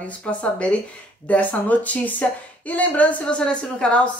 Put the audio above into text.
Para saberem dessa notícia. E lembrando, se você não é inscrito no canal,